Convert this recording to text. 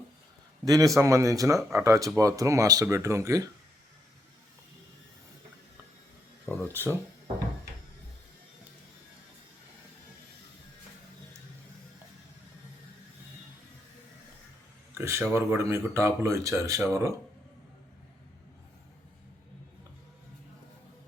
దీనికి సంబంధించిన attach bathroom master బెడ్రూమ్కి చూడవచ్చు. షవర్ కూడా మీకు టాప్లో ఇచ్చారు షవరు.